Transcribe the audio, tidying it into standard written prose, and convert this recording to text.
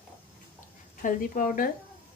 हल्दी पाउडर।